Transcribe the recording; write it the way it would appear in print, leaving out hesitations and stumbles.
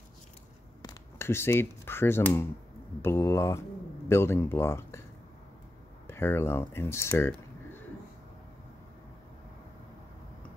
Crusade Prism block, building block, parallel insert.